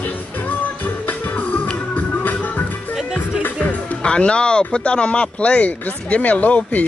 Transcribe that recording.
It does taste good. I know. Put that on my plate. Just give me a little piece.